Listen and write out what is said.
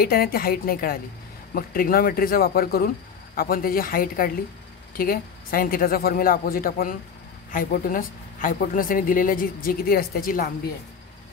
Height आहे ती height नाही कळाली. मग ट्रिग्नॉमेट्रीचा वापर करून आपण त्याची हाईट काढली. ठीक आहे. Sine थिटाचा formula, opposite upon hypotenuse. Hypotenuse त्यांनी दिलेल्या जी जी किती रस्त्याची लांबी आहे.